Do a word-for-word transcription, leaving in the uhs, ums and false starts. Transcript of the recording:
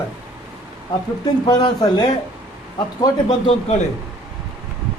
ಆ ಫಿಫ್ಟೀನ್ ಫೈನಾನ್ಸಲ್ಲಿ ಹತ್ತು ಕೋಟಿ ಬಂತು ಅಂದ್ಕೊಳ್ಳಿ.